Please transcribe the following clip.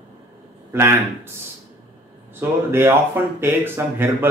plants. So they often take some herbal.